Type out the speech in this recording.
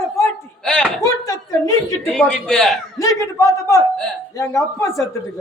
பாட்டி கூட்டத்தை நீக்கிட்டு நீக்கிட்டு. நீக்கிட்டு பார்த்தப்ப எங்க அப்பா செத்துட்டு.